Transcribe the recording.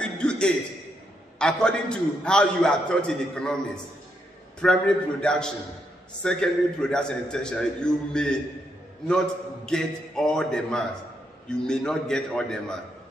You do it according to how you are taught in economics, primary production, secondary production, and tertiary, you may not get all the marks. You may not get all the marks.